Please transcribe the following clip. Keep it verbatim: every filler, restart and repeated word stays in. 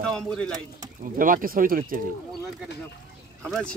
বেমারকে ছবি তুলেছে। আমরা।